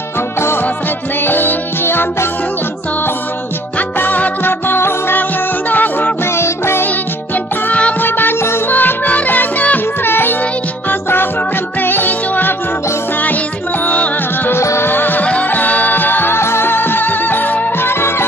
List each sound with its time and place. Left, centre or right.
1.2 s music: left
3.7 s music: left
5.7 s music: left
6.2 s music: left
8.0 s music: left
8.4 s music: left
8.6 s music: left
10.0 s music: left
13.8 s music: left
14.5 s music: left
14.9 s music: left
15.2 s music: left
16.3 s music: left
17.7 s music: left